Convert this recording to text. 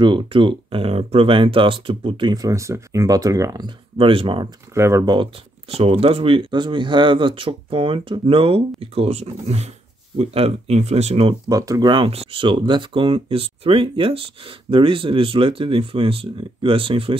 Do to prevent us to put influence in battleground. Very smart, Cleverbot. So does we have a choke point? No, because we have influence in all battlegrounds. So DEFCON is 3, yes. There is an isolated influence, US influence.